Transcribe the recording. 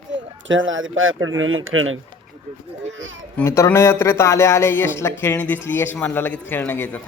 खेळणं आधी पाया पडून मग खेळणं. मित्रांनो, यात्रेत आले आले यशला खेळणी दिसली. यश म्हणला लगेच खेळणं घ्यायचं.